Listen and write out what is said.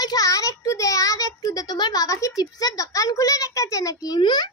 আর একটু দে, আর একটু দে। তোমার বাবা কি চিপসের দোকান খুলে রেখেছে নাকি? হুম?